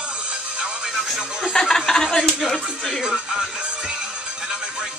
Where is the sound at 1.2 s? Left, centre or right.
Centre.